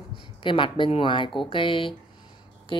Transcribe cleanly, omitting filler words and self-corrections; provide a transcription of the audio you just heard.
Cái mặt bên ngoài của cái.